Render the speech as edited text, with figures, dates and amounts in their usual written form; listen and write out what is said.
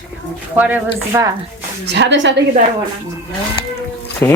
পরে বুঝবা, সাথে সাথে কি পারবো না।